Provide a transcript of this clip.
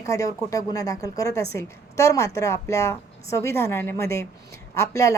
एखाद्यावर खोटा गुन्हा दाखल करत असेल तर मात्र आपल्या संविधानामध्ये आपल्याला.